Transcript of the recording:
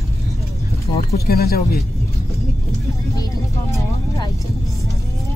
और कुछ कहना चाहोगे? Waiting for more items.